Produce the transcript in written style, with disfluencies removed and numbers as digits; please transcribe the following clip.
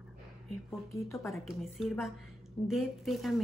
Es poquito para que me sirva de pegamento.